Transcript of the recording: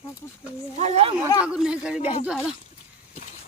હાલો, માથાકૂટ નહીં કરી, બેસજો, હાલો.